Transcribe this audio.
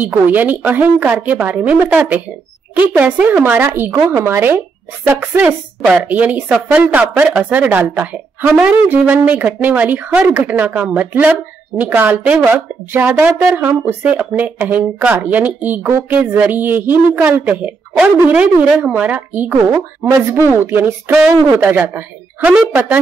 Ego यानी अहंकार के बारे में बताते हैं कि कैसे हमारा ईगो हमारे सक्सेस पर यानी सफलता पर असर डालता है। हमारे जीवन में घटने वाली हर घटना का मतलब निकालते वक्त ज्यादातर हम उसे अपने अहंकार यानी ईगो के जरिए ही निकालते हैं और धीरे धीरे हमारा ईगो मजबूत यानी स्ट्रोंग होता जाता है। हमें पता